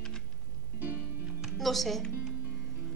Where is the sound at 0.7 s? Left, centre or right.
Right.